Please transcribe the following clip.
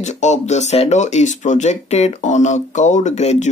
Of the shadow is projected on a curved.